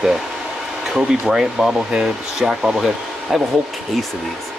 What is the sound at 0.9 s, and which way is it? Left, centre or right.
Speech, centre.